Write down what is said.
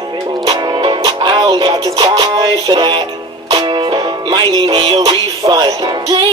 I don't got the time for that. Might need me a refund.